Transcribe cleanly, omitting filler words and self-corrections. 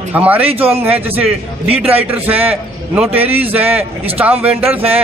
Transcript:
हमारे ही जो अंग हैं, जैसे डीड राइटर्स हैं, नोटेरीज हैं, स्टाम्प वेंडर्स हैं।